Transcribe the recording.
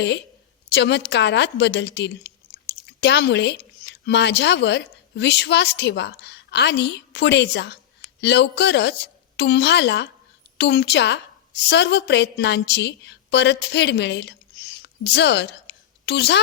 चमत्कारात बदलतील. त्यामुळे माझ्यावर विश्वास ठेवा आणि पुढे जा. लवकरच तुम्हाला तुमच्या सर्व प्रयत्नांची परतफेड मिळेल. जर तुझा.